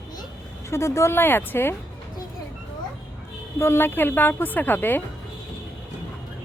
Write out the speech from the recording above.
শুধু দোলনাই আছে। দোলনা খেলবে আর ফুচকা খাবে।